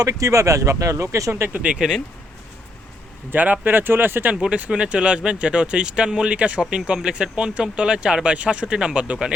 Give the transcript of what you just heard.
তবে কীভাবে আসবে আপনারা লোকেশনটা একটু দেখে নিন। যারা আপনারা চলে আসতে চান বুটিক্স কুইনে চলে আসবেন, যেটা হচ্ছে ইস্টার্ন মল্লিকা শপিং কমপ্লেক্সের পঞ্চম তলায় 4/67 নাম্বার দোকান।